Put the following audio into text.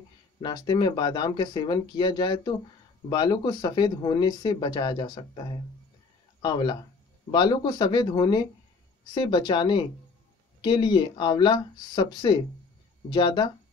नाश्ते में बादाम का सेवन किया जाए तो बालों को सफ़ेद होने से बचाया जा सकता है। आंवला, बालों को सफ़ेद होने से बचाने के लिए आंवला सबसे ज़्यादा।